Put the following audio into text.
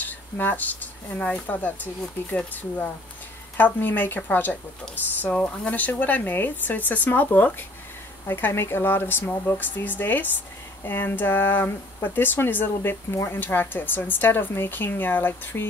matched, and I thought that it would be good to help me make a project with those. So I'm going to show what I made. So it's a small book. Like I make a lot of small books these days, and but this one is a little bit more interactive. So instead of making like three